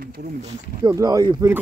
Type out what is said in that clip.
Foto mit uns machen. Ja klar, ich bin.